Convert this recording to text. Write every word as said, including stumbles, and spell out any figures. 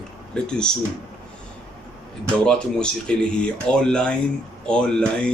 لا تنسون الدورات الموسيقية اللي هي online online.